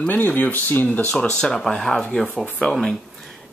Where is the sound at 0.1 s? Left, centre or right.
Left.